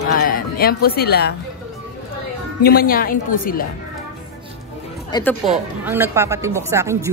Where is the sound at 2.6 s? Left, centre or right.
Left.